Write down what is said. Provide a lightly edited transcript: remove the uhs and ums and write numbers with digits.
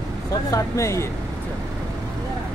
सब साथ में है ये।